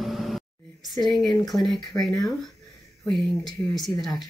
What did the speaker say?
I'm sitting in clinic right now, waiting to see the doctor.